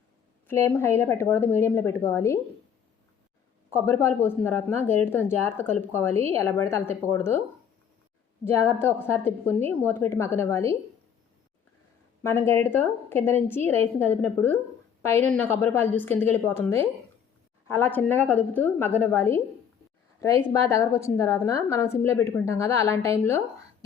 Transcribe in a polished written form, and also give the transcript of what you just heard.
Flame హైలో పెట్టకూడదు, మీడియంలో పెట్టుకోవాలి. కొబ్బరి పాలు పోసిన తర్వాత గరిటతో జాగ్రత్త కలుపుకోవాలి. ఎలా పడితే అలా తిప్పకూడదు. జాగ్రత్తగా ఒకసారి తిప్పుకుని మూత పెట్టి మగ్గనివ్వాలి. మనం గరిటతో కింద నుంచి రైస్ని కదిపినప్పుడు పైన ఉన్న కొబ్బరి పాలు జ్యూస్ కిందకి వెళ్ళిపోతుంది. అలా చిన్నగా కదుపుతూ మగ్గనివ్వాలి. రైస్ బాగా దగ్గరకు వచ్చిన తర్వాత మనం సిమ్లో పెట్టుకుంటాం కదా, అలాంటి టైంలో.